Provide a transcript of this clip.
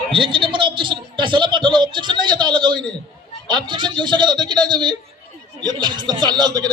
एकीने पण ऑब्जेक्शन कशाला पाठवलं? ऑब्जेक्शन नाही घेता आलं का वहिनी? ऑब्जेक्शन घेऊ शकत होते की नाही तुम्ही? घेतलं असतं, चाललं असतं की नाही?